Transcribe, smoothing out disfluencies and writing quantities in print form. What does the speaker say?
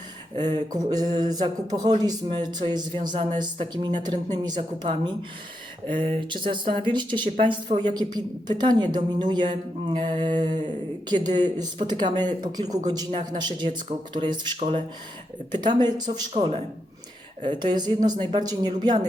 Zakupoholizm, co jest związane z takimi natrętnymi zakupami. Czy zastanawialiście się Państwo, jakie pytanie dominuje, kiedy spotykamy po kilku godzinach nasze dziecko, które jest w szkole? Pytamy, co w szkole. To jest jedno z najbardziej nielubianych.